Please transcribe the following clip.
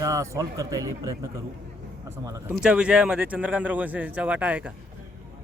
Solve करता येईल हे प्रयत्न करू असं मला. तुमच्या विजयामध्ये चंद्रकांत रघुवंशी यांचा वाटा आहे का?